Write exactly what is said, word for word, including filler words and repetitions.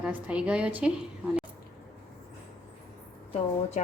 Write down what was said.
સરસ થઈ ગયો છે. અને તો.